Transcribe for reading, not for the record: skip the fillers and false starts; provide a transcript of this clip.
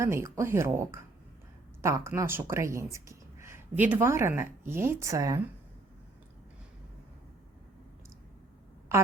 Огірок, так, наш український, відварене яйце. А